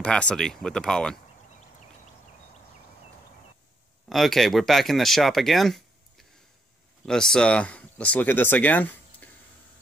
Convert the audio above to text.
Capacity with the pollen. Okay, we're back in the shop again. Let's look at this again.